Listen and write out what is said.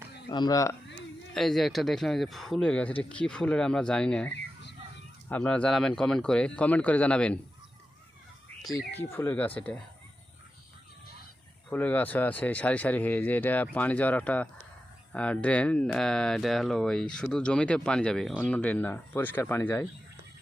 আমরা এই যে একটা দেখলাম, এই যে ফুলের গাছ, এটা কি ফুলের আমরা জানি না, আপনারা জানাবেন কমেন্ট করে জানাবেন কি কি ফুলের গাছ এটা। ফুলের গাছ আছে সারি সারি হয়ে, যে এটা পানি যাওয়ার একটা ড্রেন, এটা হলো ওই শুধু জমিতে পানি যাবে, অন্য ড্রেন না, পরিষ্কার পানি যায়।